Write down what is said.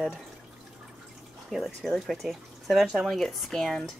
It looks really pretty. So eventually I want to get it scanned.